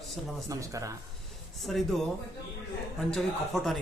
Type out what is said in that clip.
Sir ನಮಸ್ತೆ. ನಮಸ್ಕಾರ. Sir, ಇದು ಪಂಚಮಿ ಕಫೋಟಾನಿಕ್.